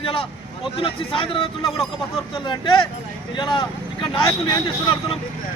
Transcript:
ఇలా పొద్దున వచ్చి సాయంత్రం అవుతున్నా కూడా ఒక్క బస్సు దొరుకుతుంది అంటే ఇలా ఇక్కడ నాయకులు ఏం చేస్తున్నారు అడుగుతున్నాం.